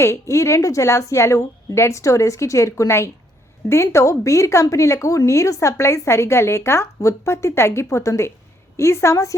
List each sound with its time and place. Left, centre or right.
0.0 s speech: left